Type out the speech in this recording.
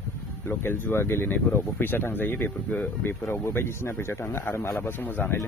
Local जुवा गेलेनायफोरावबो फैसा थांजायो, बेफोरावबो बायदिसिना फैसा थाङो। आरो मालाबा समाव जानाय।